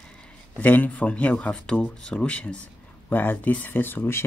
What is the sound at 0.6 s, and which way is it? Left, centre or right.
Speech, centre.